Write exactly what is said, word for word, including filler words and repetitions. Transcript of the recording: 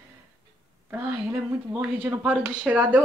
Ai, ele é muito bom, gente. Eu não paro de cheirar. Deu